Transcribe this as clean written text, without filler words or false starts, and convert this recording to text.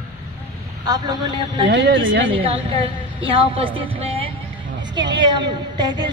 आप लोगों ने अपना कीमती समय निकाल कर यहाँ उपस्थित हुए हैं, इसके लिए हम तहे दिल।